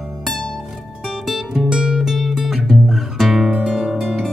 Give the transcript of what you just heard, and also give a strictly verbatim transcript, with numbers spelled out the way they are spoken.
(no speech)